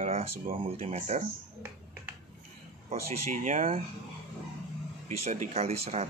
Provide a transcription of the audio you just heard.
Adalah sebuah multimeter. Posisinya bisa dikali 100.